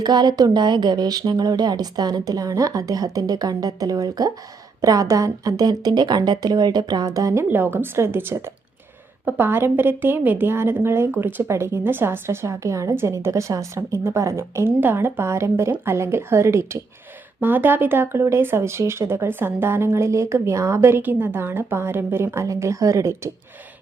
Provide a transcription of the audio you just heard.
പിൽക്കാലത്തുണ്ടായ ഗവേഷണങ്ങളുടെ അടിസ്ഥാനത്തിലാണ് അദ്ദേഹത്തിൻ്റെ കണ്ടെത്തലുകളുടെ പ്രാധാന്യം ലോകം ശ്രദ്ധിച്ചത്. അപ്പോൾ പാരമ്പര്യത്തെയും വ്യതിയാനങ്ങളെയും കുറിച്ച് പഠിക്കുന്ന ശാസ്ത്രശാഖയാണ് ജനിതക ശാസ്ത്രം എന്ന് പറഞ്ഞു. എന്താണ് പാരമ്പര്യം അല്ലെങ്കിൽ ഹെറിഡിറ്റി? മാതാപിതാക്കളുടെ സവിശേഷതകൾ സന്താനങ്ങളിലേക്ക് വ്യാപരിക്കുന്നതാണ് പാരമ്പര്യം അല്ലെങ്കിൽ ഹെറിഡിറ്റി.